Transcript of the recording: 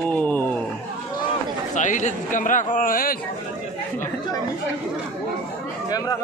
Side camera करो। Camera.